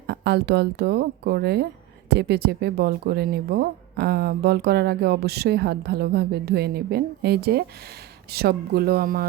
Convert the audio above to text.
আলতো আলতো করে চেপে চেপে বল করে নিব। বল করার আগে অবশ্যই হাত ভালোভাবে ধুয়ে নেবেন। এই যে সবগুলো আমার।